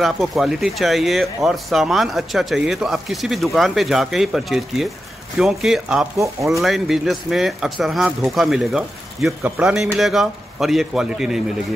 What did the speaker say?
आपको क्वालिटी चाहिए और सामान अच्छा चाहिए तो आप किसी भी दुकान पे जाके ही परचेज किए, क्योंकि आपको ऑनलाइन बिजनेस में अक्सर हाँ धोखा मिलेगा, ये कपड़ा नहीं मिलेगा और ये क्वालिटी नहीं मिलेगी।